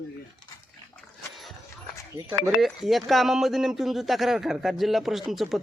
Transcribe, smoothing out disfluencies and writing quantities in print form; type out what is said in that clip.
बरं, या कामामध्ये नेमकी तुमची तक्रार का? का जिल्हा परिषद तुमचं पत्र?